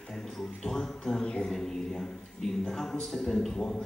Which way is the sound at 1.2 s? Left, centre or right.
Centre.